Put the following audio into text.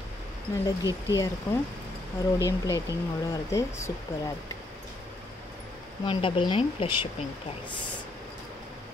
நல்லா கெட்டியாக இருக்கும். ரோடியம் பிளேட்டிங்கோடு வருது. சூப்பராக இருக்குது. 199 plus shipping price.